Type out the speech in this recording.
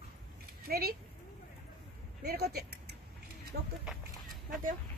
メリー、メリーこっち。ロック。待てよ。